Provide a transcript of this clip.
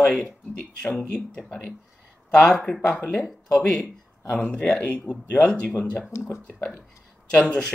দিক সঙ্গী হতে পারে। তার কৃপা হলে তবে আমরা এই উজ্জ্বল জীবনযাপন করতে পারি। চন্দ্রশেখর।